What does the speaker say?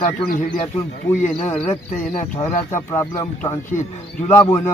हिरड्यातून पू येणं, रक्त येणं, थराचा प्रॉब्लेम, टॉन्सिल, जुलाब होणं.